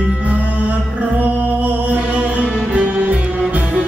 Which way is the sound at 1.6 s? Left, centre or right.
Right.